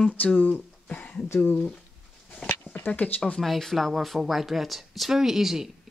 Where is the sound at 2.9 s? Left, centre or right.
Left.